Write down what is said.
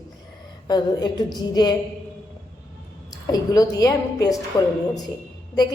একটু জিরে, এইগুলো দিয়ে আমি পেস্ট করে নিয়েছি। দেখলে।